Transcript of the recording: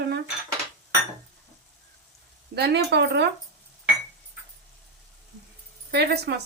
Dhaniya powder, fried rice.